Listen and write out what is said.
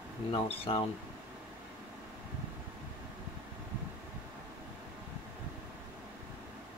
No sound.